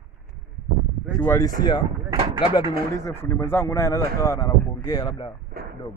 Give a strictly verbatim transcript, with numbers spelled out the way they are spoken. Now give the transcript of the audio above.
Kiuhalisia, labda tumuulize fundi mwenzangu naye anaweza kawa na la kuongea labda kidogo.